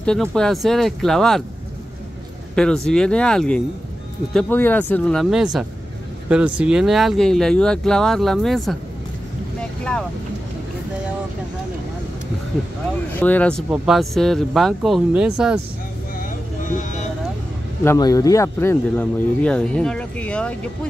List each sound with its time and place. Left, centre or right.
0.0 s speech: centre
2.5 s speech: centre
9.6 s boat: centre
13.2 s speech: centre
16.2 s vehicle: left
17.8 s speech: centre